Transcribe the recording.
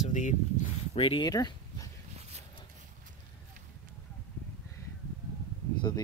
Of the radiator. So the